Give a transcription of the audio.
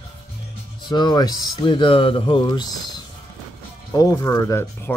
So I slid the hose over that part.